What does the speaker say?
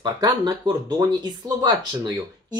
Паркан на кордоні із Словаччиною. І